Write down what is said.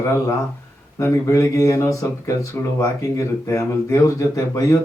ಬರಲ್ಲ. ನನಗೆ ಬೆಳಿಗ್ಗೆ ಏನೋ ಸ್ವಲ್ಪ ಕೆಲಸಗಳು, ವಾಕಿಂಗ್ ಇರುತ್ತೆ. ಆಮೇಲೆ ದೇವ್ರ ಜೊತೆ ಬೈಯೋ.